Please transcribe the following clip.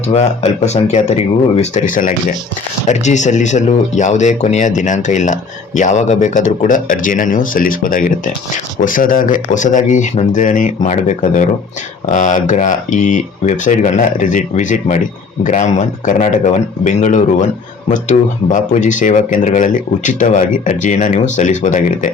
ಅಥವಾ ಅಲ್ಪಸಂಖ್ಯಾತರಿಗೂ ವಿಸ್ತರಿಸಲಾಗಿದೆ. ಅರ್ಜಿ ಸಲ್ಲಿಸಲು ಯಾವುದೇ ಕೊನೆಯ ದಿನಾಂಕ ಇಲ್ಲ. ಯಾವಾಗ ಬೇಕಾದರೂ ಕೂಡ ಅರ್ಜಿನ ನೀವು ಸಲ್ಲಿಸ್ಬೋದಾಗಿರುತ್ತೆ. ಹೊಸದಾಗಿ ನೋಂದಣಿ ಮಾಡಬೇಕಾದವರು ಈ ವೆಬ್ಸೈಟ್ಗಳನ್ನ ವಿಸಿಟ್ ಮಾಡಿ. Gram one, Karnataka one, Bengaluru one ಮತ್ತು ಬಾಪೂಜಿ ಸೇವಾ ಕೇಂದ್ರಗಳಲ್ಲಿ ಉಚಿತವಾಗಿ ಅರ್ಜಿಯನ್ನು ನೀವು ಸಲ್ಲಿಸ್ಬೋದಾಗಿರುತ್ತೆ.